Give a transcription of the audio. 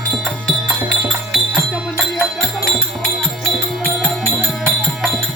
மந்திரியே.